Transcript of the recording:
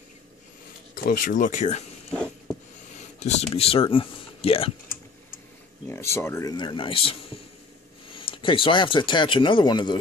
Closer look here, just to be certain. Yeah, soldered in there nice. Okay, so I have to attach another one of those.